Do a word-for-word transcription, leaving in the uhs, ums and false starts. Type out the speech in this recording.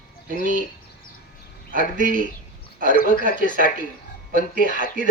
यांनी अगदी अर्भकाचे साठी पण ते हाती.